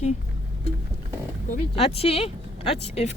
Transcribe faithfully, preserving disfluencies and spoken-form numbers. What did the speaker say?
A ci? A ci w